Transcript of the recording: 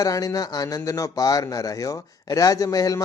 રાણીના આનંદનો પાર ન રહ્યો. રાજમહેલમાં.